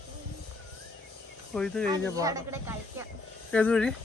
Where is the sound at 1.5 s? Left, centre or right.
Centre.